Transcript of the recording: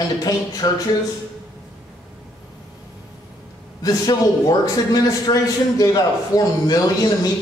And to paint churches. The Civil Works Administration gave out 4 million.